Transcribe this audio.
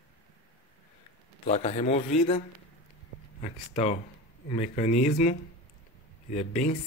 Placa removida. Aqui está o mecanismo. Ele é bem